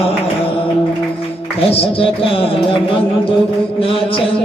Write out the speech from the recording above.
కష్టకాలమందు నా.